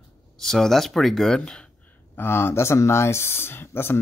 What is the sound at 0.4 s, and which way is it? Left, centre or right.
Speech, centre.